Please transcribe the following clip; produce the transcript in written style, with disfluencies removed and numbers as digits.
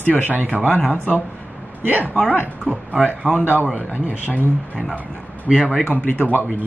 Still a shiny Carvanha, so yeah, alright, cool. Alright, Houndour. I need a shiny Houndour now. We have already completed what we